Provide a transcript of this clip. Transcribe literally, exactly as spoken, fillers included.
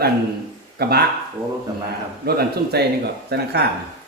อันกระบะ โอ้รถกระบะครับ รถอันซุ่มใจนี่ก็ธนาคาร